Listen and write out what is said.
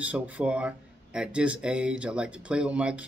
So far, at this age, I like to play with my